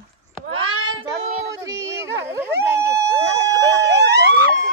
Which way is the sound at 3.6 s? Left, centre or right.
Right.